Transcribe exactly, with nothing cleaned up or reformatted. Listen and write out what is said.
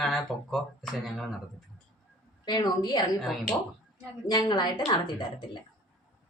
ആണെ പൊക്കോ, പക്ഷെ ഞങ്ങൾ നടത്തി. വേണമെങ്കിൽ ഇറങ്ങി പൊക്കോ, ഞങ്ങളായിട്ട് നടത്തി തരത്തില്ല.